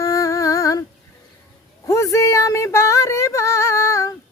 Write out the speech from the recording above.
খুঁজি আমি বারে বার।